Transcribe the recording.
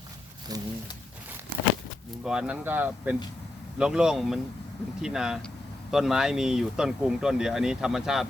ตรงนี้ ก่อนนั้นก็เป็น โล่งๆมันเป็นที่นาต้นไม้มีอยู่ต้นกรุงต้นเดียวอันนี้ธรรมชาติ